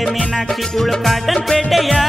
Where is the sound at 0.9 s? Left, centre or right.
Centre.